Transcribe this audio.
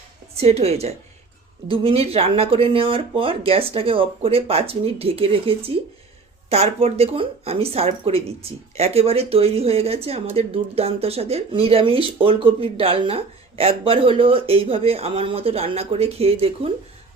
Set হয়ে যায়। 2 minute রান্না করে নেওয়ার পর গ্যাসটাকে অফ করে 5 মিনিট ঢেকে রেখেছি। তারপর দেখুন আমি সার্ভ করে দিচ্ছি। একেবারে তৈরি হয়ে গেছে আমাদের দুর্দান্ত স্বাদের নিরামিষ ওলকপির ডালনা। একবার হলেও এইভাবে আমার মতো রান্না করে খেয়ে দেখুন।